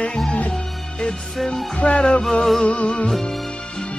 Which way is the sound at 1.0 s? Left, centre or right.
Centre.